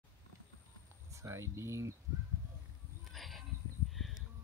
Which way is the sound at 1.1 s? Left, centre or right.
Right.